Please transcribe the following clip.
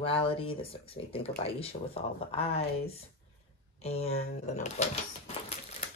Duality. This makes me think of Aisha with all the eyes and the notebooks.